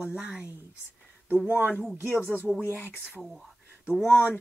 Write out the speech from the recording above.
Lives, the one who gives us what we ask for, the one.